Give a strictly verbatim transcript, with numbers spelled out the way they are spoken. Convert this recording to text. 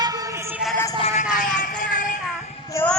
तुम्ही शिकत असताना काय अडचण आले का? तेव्हा.